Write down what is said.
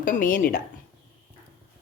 മീനിടാം.